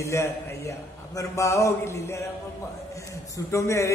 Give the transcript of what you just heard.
আইয়া, আমার মাও গিলিলে, আর আমার ছোট মেয়েরে।